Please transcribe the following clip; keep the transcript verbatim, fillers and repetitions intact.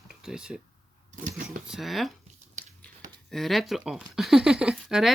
Tutaj sobie wrzucę. Retro, o.